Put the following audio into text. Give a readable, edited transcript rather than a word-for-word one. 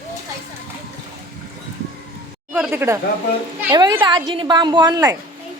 कर तिकडं. हे बघ, इथं आजीने बांबू आणलाय.